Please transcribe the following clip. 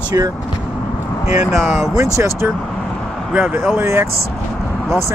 Here in Winchester, we have the LAX, Los